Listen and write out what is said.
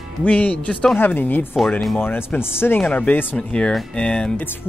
We just don't have any need for it anymore, and it's been sitting in our basement here, and it's